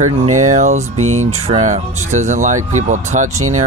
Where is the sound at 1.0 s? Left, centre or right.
Right.